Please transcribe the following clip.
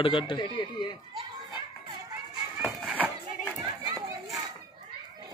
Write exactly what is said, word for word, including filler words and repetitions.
Cut.